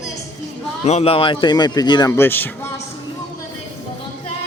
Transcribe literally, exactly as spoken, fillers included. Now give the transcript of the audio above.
Ну, давайте і ми підійдемо ближче. Ваш улюблений волонтер.